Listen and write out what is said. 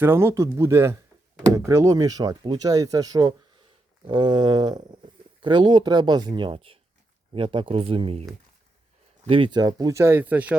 Все одно тут буде крило мішати. Получається, що крило треба зняти. Я так розумію. Дивіться, получається, зараз.